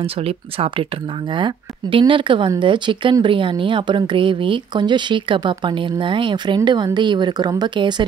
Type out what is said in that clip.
சொல்லி சாப்பிட்டுட்டு இருந்தாங்க. டின்னருக்கு வந்து சிக்கன் பிரியாணி, அப்புறம் கிரேவி, கொஞ்சம் ஷீக் கபாப் பண்ணியிருந்தேன். என் ஃப்ரெண்டு வந்து இவருக்கு ரொம்ப கேசரி.